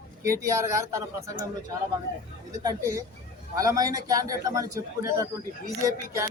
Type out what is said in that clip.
కేటీఆర్ గారు తన ప్రసంగంలో చాలా బాగా చెప్పారు. ఎందుకంటే బలమైన క్యాండిడేట్ల మనం చెప్పుకునేటటువంటి బీజేపీ.